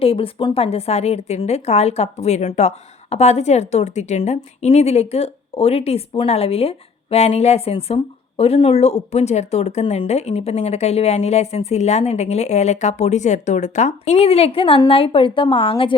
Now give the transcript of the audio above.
Table spoon പഞ്ചസാര എടുത്തിട്ടുണ്ട്. 1/4 cup വരും കേട്ടോ. അപ്പോൾ അത് ചേർത്ത് കൊടുത്തിട്ടുണ്ട്. ഇനി ഇതിലേക്ക് 1 ടീസ്പൂൺ അളവിൽ വാനില എസൻസും ഒരു നുള്ളു ഉപ്പും ചേർത്ത് കൊടുക്കുന്നുണ്ട്. ഇനിയിപ്പോൾ നിങ്ങളുടെ കയ്യിൽ വാനില എസൻസ് ഇല്ലാന്നുണ്ടെങ്കിൽ ഏലക്കാ പൊടി ചേർത്ത് കൊടുക്കാം. ഇനി ഇതിലേക്ക് നന്നായി പഴുത്ത മാങ്ങ.